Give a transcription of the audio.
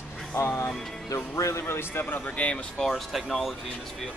They're really, really stepping up their game as far as technology in this field.